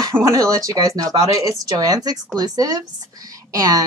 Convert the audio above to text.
I wanted to let you guys know about it. It's Joann's Exclusives, and